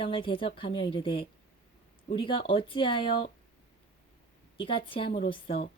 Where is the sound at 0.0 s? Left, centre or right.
Left.